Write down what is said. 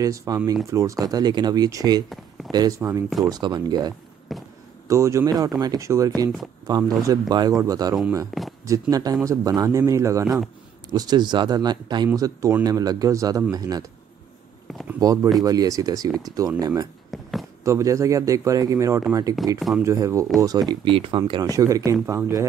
Terrace farming floors का था, लेकिन अब ये 6 terrace farming floors का बन गया है। तो जो मेरा automatic sugar cane farm था उसे बाय गॉड बता रहा हूँ मैं, जितना टाइम उसे बनाने में नहीं लगा ना, उससे ज़्यादा टाइम उसे तोड़ने में लग गया और ज़्यादा मेहनत बहुत बड़ी वाली ऐसी तैसी हुई थी तोड़ने में। तो अब जैसा कि आप देख पा रहे हैं कि मेरा automatic wheat farm जो है वो sorry wheat farm कह रहा हूँ, sugar cane farm जो है।